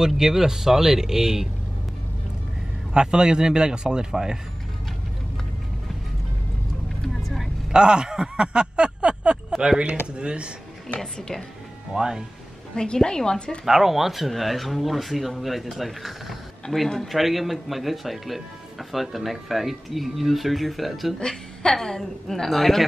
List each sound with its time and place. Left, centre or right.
0.0 s speech: centre
2.9 s a man's voice: right
7.7 s a sound: right
9.6 s speech: right
11.1 s a woman's voice: left
11.9 s a man's voice: centre
12.7 s a woman's voice: left
13.7 s speech: centre
16.7 s a woman's voice: centre
17.1 s speech: centre
21.2 s a woman's voice: left
22.5 s speech: centre